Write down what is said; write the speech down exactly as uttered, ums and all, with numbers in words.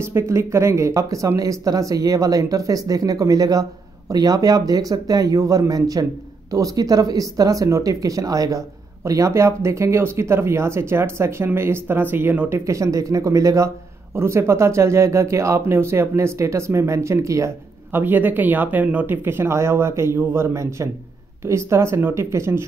इस पर क्लिक करेंगे, आपके सामने इस तरह से ये वाला इंटरफेस देखने को मिलेगा और यहाँ पे आप देख सकते हैं you were mention, तो उसकी तरफ इस तरह से नोटिफिकेशन आएगा। और यहाँ पे आप देखेंगे उसकी तरफ यहाँ से चैट सेक्शन में इस तरह से ये नोटिफिकेशन देखने को मिलेगा और उसे पता चल जाएगा कि आपने उसे अपने स्टेटस में मेंशन किया है। अब ये देखें यहाँ पे नोटिफिकेशन आया हुआ है कि you were mention, तो इस तरह से नोटिफिकेशन।